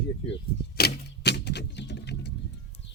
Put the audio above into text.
Yetiyor.